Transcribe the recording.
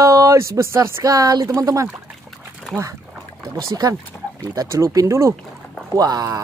Guys, besar sekali teman-teman. Wah, kita bersihkan. Kita celupin dulu. Wah.